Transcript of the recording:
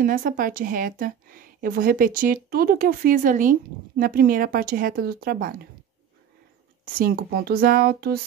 Nessa parte reta, eu vou repetir tudo o que eu fiz ali na primeira parte reta do trabalho. 5 pontos altos.